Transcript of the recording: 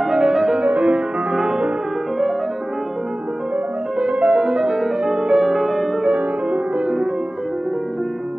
(no speech)